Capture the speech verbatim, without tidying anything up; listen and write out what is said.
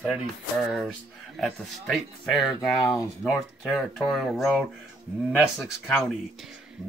thirty-first at the State Fairgrounds, North Territorial Road, Essex County.